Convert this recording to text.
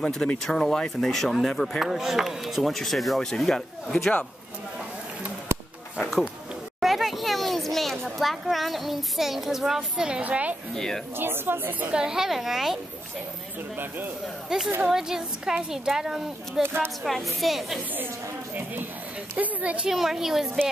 Unto them eternal life, and they shall never perish. So once you're saved, you're always saved. You got it. Good job. All right, cool. Red right here means man. The black around it means sin, because we're all sinners, right? Yeah. Jesus wants us to go to heaven, right? This is the Lord Jesus Christ. He died on the cross for our sins. This is the tomb where he was buried.